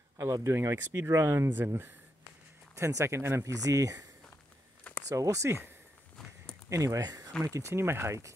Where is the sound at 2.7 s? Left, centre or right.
Right.